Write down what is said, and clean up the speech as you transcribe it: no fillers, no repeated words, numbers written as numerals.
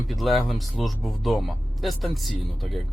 Підлеглим службу вдома. Дистанційно, так як.